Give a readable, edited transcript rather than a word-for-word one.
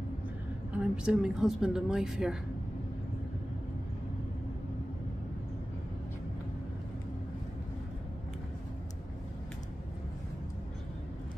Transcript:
And I'm presuming husband and wife here.